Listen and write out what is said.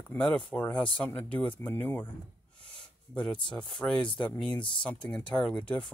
Metaphor has something to do with manure, but it's a phrase that means something entirely different.